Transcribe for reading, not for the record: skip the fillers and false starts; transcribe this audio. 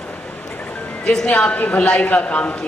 जिसने आपकी भलाई का काम किया।